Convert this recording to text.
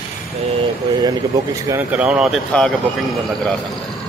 تے کوئی یعنی کہ بکنگ شکنگ کراؤنا ہو تے اتھا آ کے بکنگ بندہ کرا سکدا ہے۔